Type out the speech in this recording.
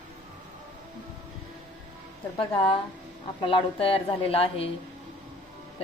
तर बघा, आपला लाडू तयार झालेला आहे.